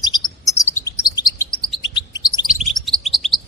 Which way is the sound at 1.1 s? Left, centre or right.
Centre.